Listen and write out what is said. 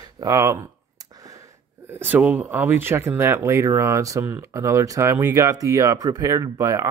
So I'll be checking that later on another time. We got the prepared by